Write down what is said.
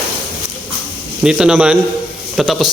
Dito naman, patapos.